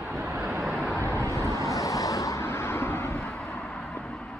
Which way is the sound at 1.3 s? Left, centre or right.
Left.